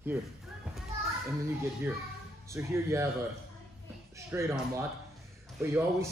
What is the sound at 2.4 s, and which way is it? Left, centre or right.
Speech, centre.